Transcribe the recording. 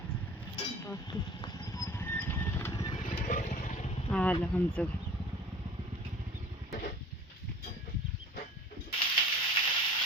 बाकी आलं आमचं.